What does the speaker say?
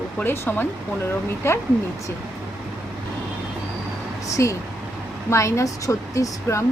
উপরে সমান 15 মিটার নিচে। সি, -36 গ্রাম।